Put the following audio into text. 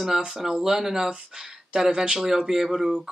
Enough and I'll learn enough that eventually I'll be able to